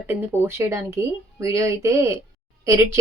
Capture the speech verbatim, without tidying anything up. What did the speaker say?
పట్టింది పోస్ట్ చేయడానికి. వీడియో అయితే ఎడిట్.